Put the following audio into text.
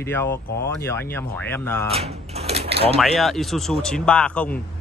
Video có nhiều anh em hỏi em là có máy Isuzu 93 không?